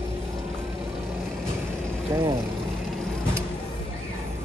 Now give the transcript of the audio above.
Damn.